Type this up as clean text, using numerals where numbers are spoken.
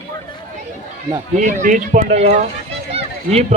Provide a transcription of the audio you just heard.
ఈ తీజ్ పండుగ ఈ.